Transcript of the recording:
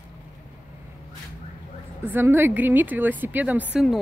За мной гремит велосипедом сынок.